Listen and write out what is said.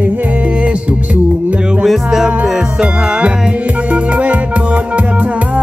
สุขสูง Your wisdom is so high. อยากมีเวทมนต์คาถา